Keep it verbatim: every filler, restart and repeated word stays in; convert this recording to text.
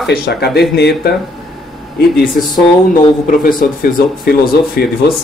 Fechar a caderneta e disse: sou o novo professor de filosofia de vocês.